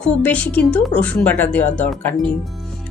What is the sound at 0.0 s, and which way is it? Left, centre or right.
Speech, centre.